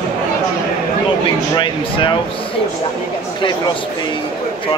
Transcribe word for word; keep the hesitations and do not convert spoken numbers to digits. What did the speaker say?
Not been great themselves. Clear philosophy, trying.